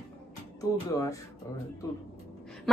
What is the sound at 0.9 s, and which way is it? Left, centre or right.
Speech, centre.